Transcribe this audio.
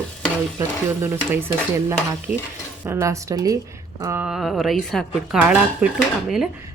ಪ್ರತಿಯೊಂದನ್ನು ಸ್ಪೈಸಸ್ ಎಲ್ಲ ಹಾಕಿ, ಲಾಸ್ಟಲ್ಲಿ ರೈಸ್ ಹಾಕ್ಬಿಟ್ಟು, ಕಾಳು ಹಾಕ್ಬಿಟ್ಟು ಆಮೇಲೆ.